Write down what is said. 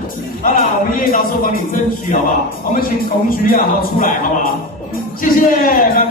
好了，我们叶教授帮你争取，好不好？我们请同学啊，出来，好不好？谢谢。